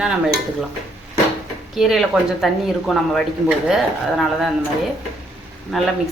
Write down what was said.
நம்ம எடுத்துக்கலாம். கீரையில் கொஞ்சம் தண்ணி இருக்கும் நம்ம வடிக்கும்போது, அதனால தான் இந்த மாதிரி நல்லா மிக்ஸ்.